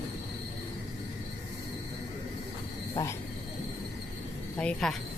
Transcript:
ไป ไปค่ะ